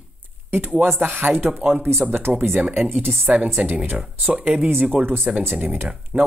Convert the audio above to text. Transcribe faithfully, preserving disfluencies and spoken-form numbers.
It was the height of one piece of the trapezium and it is seven centimeter. So A B is equal to seven centimeter. Now